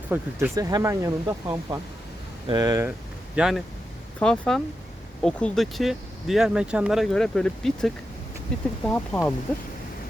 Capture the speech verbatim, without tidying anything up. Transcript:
Fakültesi hemen yanında Fanfan. Ee, yani Fanfan okuldaki diğer mekanlara göre böyle bir tık bir tık daha pahalıdır.